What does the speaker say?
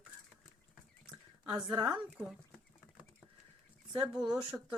А зранку це було що то.